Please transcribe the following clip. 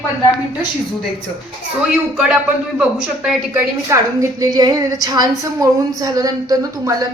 15 मिनिटं शिजू द्यायचं. सो ही उकड आपण तुम्ही बघू शकता या ठिकाणी मी काढून घेतलेली आहे आणि छानसं मळून झाल्यानंतर तुम्हाला.